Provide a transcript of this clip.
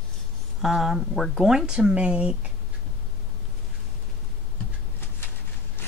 We're going to make